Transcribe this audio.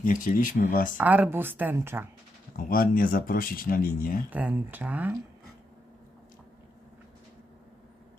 Nie chcieliśmy was Arbuz tęcza. Ładnie zaprosić na linię. Tęcza.